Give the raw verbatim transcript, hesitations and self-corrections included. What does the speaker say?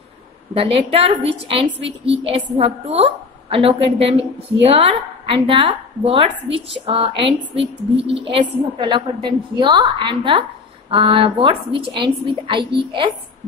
The letter which ends with E S, you have to allocate them here, and the words which uh, ends with V E S, you have to allocate them here, and the uh, words which ends with I E S.